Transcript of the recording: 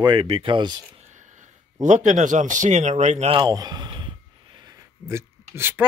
Way, because looking as I'm seeing it right now, it's